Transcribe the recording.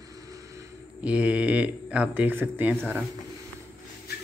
ये आप देख सकते हैं सारा।